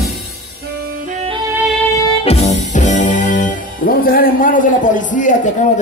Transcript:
Lo vamos a dejar en manos de la policía que acaba de